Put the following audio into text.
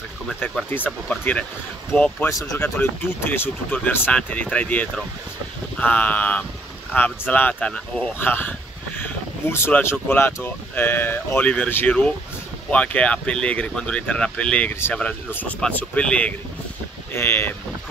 Perché come trequartista può partire, può essere un giocatore duttile su tutto il versante dei tre dietro a Zlatan o a Mussola al cioccolato Olivier Giroud, o anche a Pellegri quando rientrerà Pellegri, si avrà lo suo spazio Pellegri.